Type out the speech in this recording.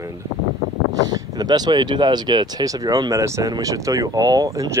And the best way to do that is to get a taste of your own medicine. We should throw you all in jail.